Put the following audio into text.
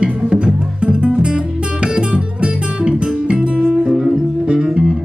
(no speech)